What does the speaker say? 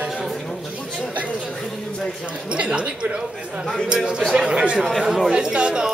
Ik moet zeggen, ze beginnen nu een beetje aan te Ik word ook Er zit echt mooi. Hij staat al.